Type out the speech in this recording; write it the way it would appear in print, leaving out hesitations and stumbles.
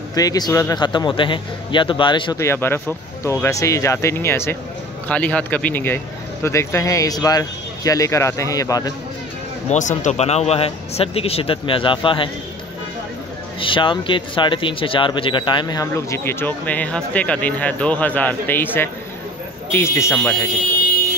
तो एक ही सूरत में ख़त्म होते हैं, या तो बारिश हो तो या बर्फ़ हो, तो वैसे ही जाते नहीं हैं, ऐसे खाली हाथ कभी नहीं गए। तो देखते हैं इस बार क्या लेकर आते हैं ये बादल। मौसम तो बना हुआ है, सर्दी की शिद्दत में इजाफ़ा है। शाम के 3:30 से 4 बजे का टाइम है। हम लोग GPA चौक में हैं। हफ्ते का दिन है, 2023 है, 30 दिसंबर है जी।